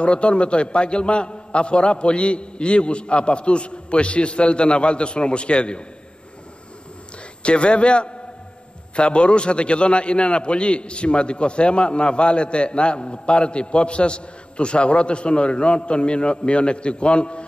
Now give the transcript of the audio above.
Αγροτών με το επάγγελμα αφορά πολύ λίγους από αυτούς που εσείς θέλετε να βάλετε στο νομοσχέδιο. Και βέβαια θα μπορούσατε, και εδώ είναι ένα πολύ σημαντικό θέμα, να πάρετε υπόψη σας τους αγρότες των ορεινών, των μειονεκτικών.